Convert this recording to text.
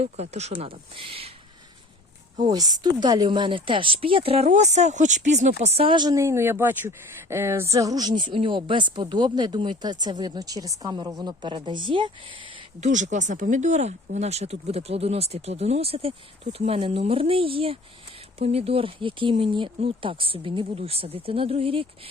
То що треба. Ось, тут далі у мене теж П'єтра Роса, хоч пізно посаджений, але я бачу, загруженість у нього безподобна. Я думаю, це видно через камеру, воно передає. Дуже класна помідора, вона ще тут буде плодоносити і плодоносити. Тут у мене номерний є помідор, який мені, ну так собі, не буду садити на другий рік.